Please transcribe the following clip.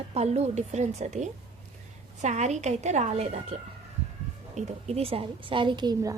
పళ్ళు డిఫరెన్స్ అది. శారీకి అయితే రాలేదు అట్లా. ఇది శారీకి ఏం రాలేదు.